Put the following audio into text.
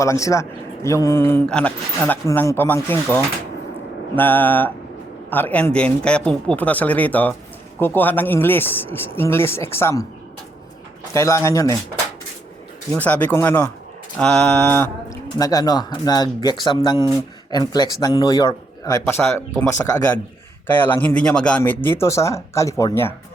Lang sila. Yung anak ng pamangkin ko na RN din, kaya pupunta sila rito, kukuha ng English exam. Kailangan yun eh. Yung sabi kong ano, nag-exam ng NCLEX ng New York, ay pumasa kaagad. Kaya lang hindi niya magamit dito sa California.